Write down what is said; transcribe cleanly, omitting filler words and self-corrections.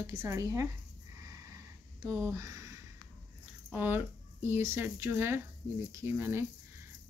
की साड़ी है। तो और ये सेट जो है ये देखिए मैंने।